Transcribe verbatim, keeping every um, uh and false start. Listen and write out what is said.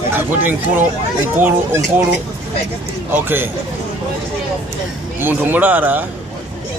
Akuti nkulu nkulu nkulu, okay, munthu mulara.